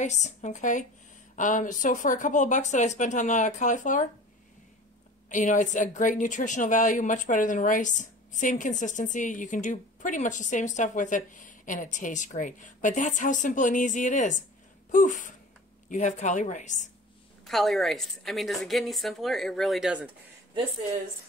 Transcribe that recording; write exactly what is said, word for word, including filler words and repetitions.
Okay, um, so for a couple of bucks that I spent on the cauliflower, you know, it's a great nutritional value, much better than rice. Same consistency. You can do pretty much the same stuff with it, and it tastes great. But that's how simple and easy it is. Poof, you have cauli rice. Cauli rice. I mean, does it get any simpler? It really doesn't. This is